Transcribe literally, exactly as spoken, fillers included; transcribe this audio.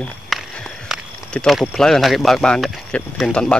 គេតគ្រប់ផ្លូវថាគេបើកបានគេគេមិនទាន់បើក។